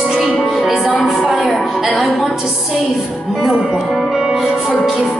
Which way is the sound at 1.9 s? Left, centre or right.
Centre.